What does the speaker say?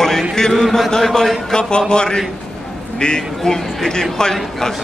Oli kylmä tai vaikka pavari, niin kumpikin paikkansa.